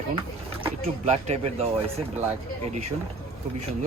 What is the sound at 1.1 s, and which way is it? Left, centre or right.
Speech, right.